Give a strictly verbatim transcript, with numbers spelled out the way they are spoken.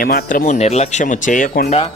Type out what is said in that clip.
ఏమాత్రము నిర్లక్ష్యము చేయకుండా.